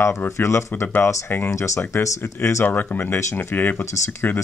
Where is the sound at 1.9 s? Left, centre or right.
Left.